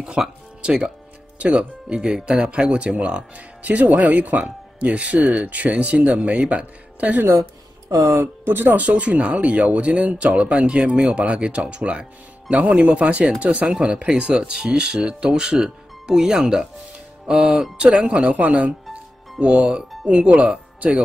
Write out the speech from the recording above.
款这个也给大家拍过节目了啊。其实我还有一款也是全新的美版，但是呢，不知道收去哪里啊。我今天找了半天没有把它给找出来。然后你有没有发现这三款的配色其实都是不一样的？这两款的话呢，我问过了这个。